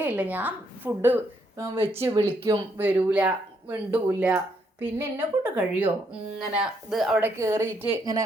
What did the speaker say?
ഇല്ല. ഞാൻ ഫുഡ് വെച്ച് വിളിക്കും, വരൂല, മിണ്ടൂല. പിന്നെ എന്നെ കൊണ്ട് കഴിയുമോ ഇങ്ങനെ ഇത് അവിടെ കയറിയിട്ട് ഇങ്ങനെ.